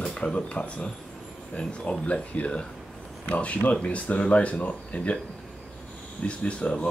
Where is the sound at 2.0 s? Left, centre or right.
Left.